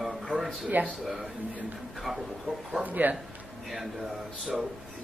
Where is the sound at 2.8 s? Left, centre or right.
Right.